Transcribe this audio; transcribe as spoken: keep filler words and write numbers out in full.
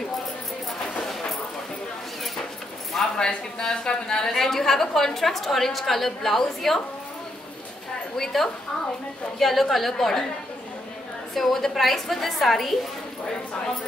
And you have a contrast orange color blouse here with a yellow color border. So the price for this saree.